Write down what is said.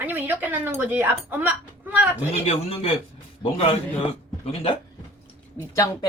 아니면 이렇게 낳는 거지. 아, 엄마 홍화가 웃는 게 뭔가 여긴데? 밑장.